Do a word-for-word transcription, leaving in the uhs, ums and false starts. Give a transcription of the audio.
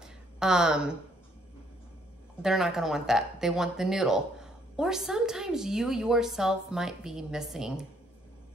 Um, they're not gonna want that. They want the noodle. Or sometimes you yourself might be missing.